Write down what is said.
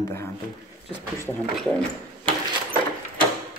The handle. Just push the handle down.